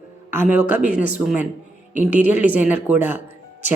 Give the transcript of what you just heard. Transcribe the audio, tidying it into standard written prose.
ఆమె ఒక business women, interior designer కూడా.